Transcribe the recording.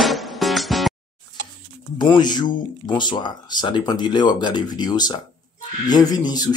Bonjou, bonswa, sa depan de lè w ap gade videyo sa. Byenvini sou.